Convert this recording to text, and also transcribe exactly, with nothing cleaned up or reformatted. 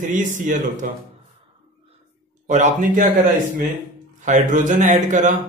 Three C L होता। और आपने क्या करा, इसमें हाइड्रोजन ऐड करा।